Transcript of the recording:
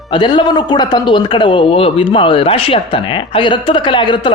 ಅದೆಲ್ಲವನ್ನು ಕೂಡ ತಂದು ಒಂದ್ ಕಡೆ ರಾಶಿ ಹಾಕ್ತಾನೆ. ಹಾಗೆ ರಕ್ತದ ಕಲೆ ಆಗಿರುತ್ತಲ್ಲ.